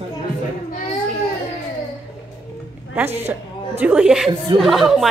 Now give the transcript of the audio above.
That's Juliet. Oh my.